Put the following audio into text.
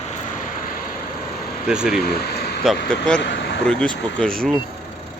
Теж рівні. Так, тепер пройдусь, покажу.